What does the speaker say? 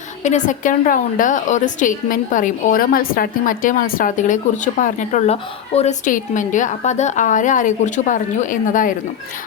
പിന്നെ second round ഒരു statement പറയും. ഓരോ മത്സരാർത്ഥി മറ്റേ മത്സരാർത്ഥികളെ കുറിച്ച് പറഞ്ഞിട്ടുള്ള ഓരോ സ്റ്റേറ്റ്മെൻറ്റ്. അപ്പോൾ അത് ആര് ആരെക്കുറിച്ച് പറഞ്ഞു എന്നതായിരുന്നു.